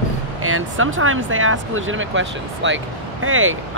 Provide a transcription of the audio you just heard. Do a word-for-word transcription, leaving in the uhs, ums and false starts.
And sometimes they ask legitimate questions like, hey,